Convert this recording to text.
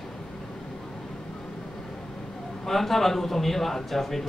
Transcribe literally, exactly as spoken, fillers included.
เพราะฉะนั้นถ้าเราดูตรงนี้เราอาจจะไปดู